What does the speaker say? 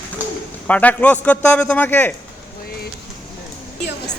পাটা ক্লোজ করতে হবে তোমাকে।